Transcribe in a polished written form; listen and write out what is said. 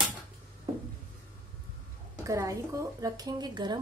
कढ़ाई को रखेंगे गरम।